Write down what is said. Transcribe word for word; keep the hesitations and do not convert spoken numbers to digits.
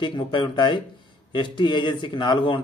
ముప్పై ఉంటాయి, ఎస్టీ ఏజెన్సీకి నాలుగు.